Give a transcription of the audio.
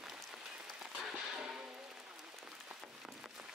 (no speech)